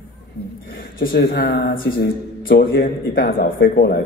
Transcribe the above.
就是他其实昨天一大早飞过来。